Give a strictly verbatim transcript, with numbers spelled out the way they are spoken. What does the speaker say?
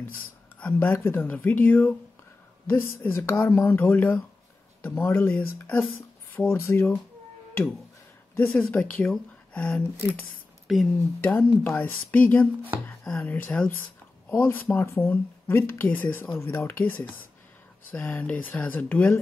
I'm back with another video. This is a car mount holder. The model is S four zero two. This is by Kyo and it's been done by Spigen, and it helps all smartphone with cases or without cases. And it has a dual